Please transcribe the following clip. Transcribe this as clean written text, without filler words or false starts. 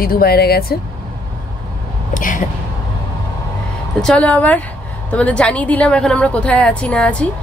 দিদু বাইরে গেছে। তো চলো আবার তোমাদের জানিয়ে দিলাম এখন আমরা কোথায় আছি না আছি।